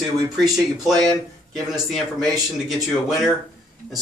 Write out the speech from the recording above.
We appreciate you playing, giving us the information to get you a winner. And